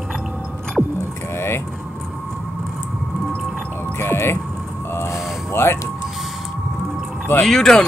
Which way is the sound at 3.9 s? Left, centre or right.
Left.